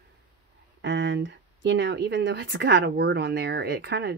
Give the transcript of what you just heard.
And, you know, even though it's got a word on there, it kind of